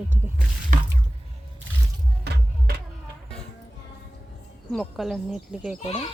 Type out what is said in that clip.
మొక్కలన్నిటికీ కూడా.